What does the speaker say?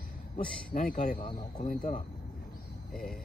もし何かあれば、コメント欄、